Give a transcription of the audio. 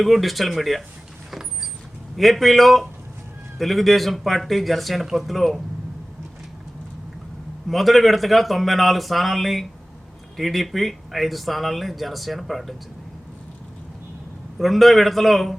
Telugu digital media. ఏపీలో Telugu Desam party Janasena పొత్తులో మొదటి విడతగా 94 స్థానాల్ని టీడీపీ, 5 స్థానాల్ని జనసేన ప్రకటించింది. రెండో విడతలో